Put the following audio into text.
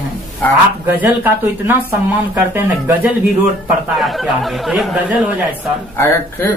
आप गजल का तो इतना सम्मान करते हैं ना, गजल भी रोड पड़ता है आपके आगे, तो एक गजल हो जाए सर। अरे ठीक।